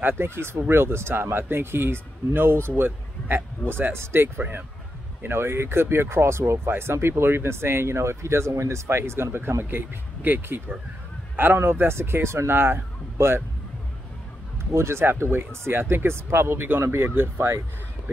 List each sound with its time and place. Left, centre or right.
0.0 s speech: right
11.3 s speech: right
14.6 s speech: right